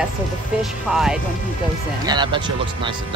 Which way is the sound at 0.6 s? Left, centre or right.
Centre.